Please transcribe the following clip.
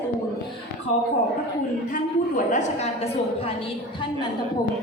ตูลขอขอบพระคุณท่านผู้ตรวจราชการกระทรวงพาณิชย์ ท่านนันทพงศ์